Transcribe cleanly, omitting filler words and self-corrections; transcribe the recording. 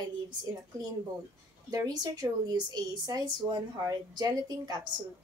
Leaves in a clean bowl. The researcher will use a size 1 hard gelatin capsule.